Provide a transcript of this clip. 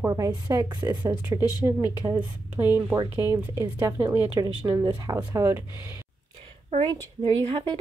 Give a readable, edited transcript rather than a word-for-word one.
4x6. It says tradition because playing board games is definitely a tradition in this household. Alright, there you have it.